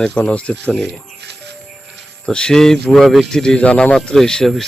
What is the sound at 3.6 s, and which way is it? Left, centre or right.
Speech, left.